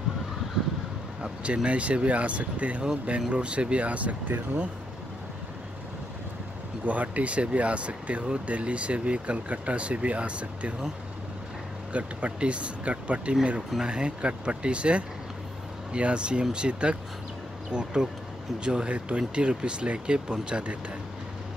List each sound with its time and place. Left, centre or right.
1.2 s speech: right
6.9 s speech: right
11.9 s speech: right